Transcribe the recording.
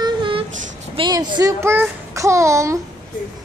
Being super calm.